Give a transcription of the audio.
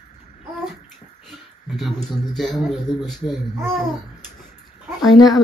Guitar बजाउँदै ज्याम गर्दै बसिरहेको। होइन।